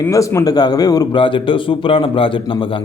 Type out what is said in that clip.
இன்வெஸ்ட்மெண்ட்டுக்காகவே ஒரு ப்ராஜெக்ட், சூப்பரான ப்ராஜெக்ட் நமக்கு.